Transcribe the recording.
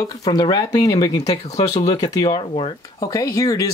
From the wrapping, and we can take a closer look at the artwork. Okay, here it is.